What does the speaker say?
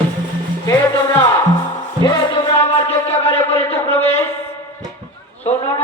কে তোমরা? কে তোমরা আমার যজ্ঞাগারে করেছো প্রবেশ? শোনো।